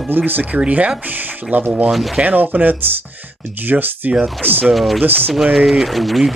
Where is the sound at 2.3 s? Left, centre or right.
Right.